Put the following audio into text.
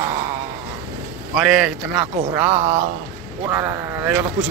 अरे इतना कोहरा, और ये तो कुछ।